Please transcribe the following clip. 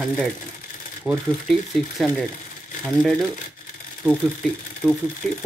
100, 450, 600, 100, 250, 250.